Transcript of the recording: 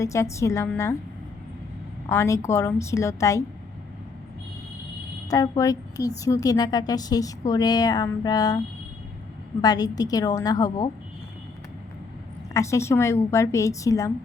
চাচ্ছিলাম না, অনেক গরম ছিল তাই। তারপর কিছু কেনাকাটা শেষ করে আমরা বাড়ির দিকে রওনা হব। আসার সময় উবার পেয়েছিলাম।